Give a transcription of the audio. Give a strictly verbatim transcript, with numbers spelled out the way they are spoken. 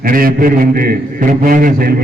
நிறைய பேர் வந்து சிறப்பாக செயல்பட்டு.